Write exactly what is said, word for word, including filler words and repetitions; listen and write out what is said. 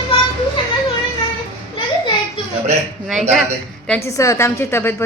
बापरे. नाही का, त्यांची स त्यांची तब्येत.